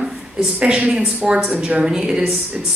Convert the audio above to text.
Especially in sports in Germany, it's